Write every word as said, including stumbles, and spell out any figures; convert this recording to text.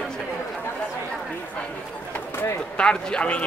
তো তার যে আমি।